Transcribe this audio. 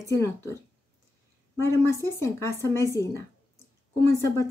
Ținuturi. Mai rămăsese în casă mezina. Cum însă.